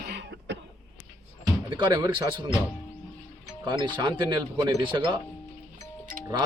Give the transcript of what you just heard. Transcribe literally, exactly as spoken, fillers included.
అధికారం ఎవరికి శాశ్వతం కాదు, కానీ శాంతిని నిలుపుకునే దిశగా.